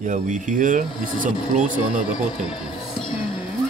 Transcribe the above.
Yeah, we here. This is some close another hotel. This.